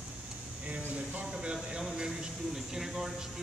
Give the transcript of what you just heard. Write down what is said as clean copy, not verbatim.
And when they talk about the elementary school and the kindergarten